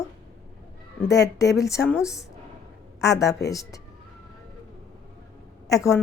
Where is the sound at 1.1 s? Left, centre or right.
Left.